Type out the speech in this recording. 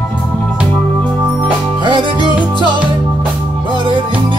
Had a good time, but it ended.